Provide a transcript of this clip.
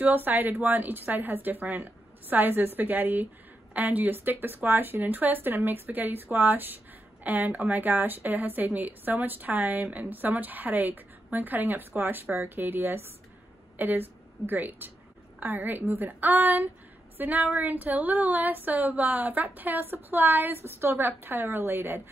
Dual-sided one, each side has different sizes spaghetti, and you just stick the squash in and twist and it makes spaghetti squash. And oh my gosh, it has saved me so much time and so much headache when cutting up squash for Arcadius. It is great. All right, moving on. So now we're into a little less of reptile supplies, but still reptile related.